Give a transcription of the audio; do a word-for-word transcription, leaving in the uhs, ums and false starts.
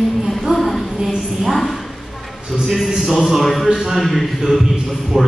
공연도 많이 기대해주세요. So since this is also our first time here in the Philippines, of course,